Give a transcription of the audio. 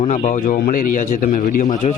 ભાવ જોવા મળી રહ્યા છે. તમે વિડીયોમાં જોઈ.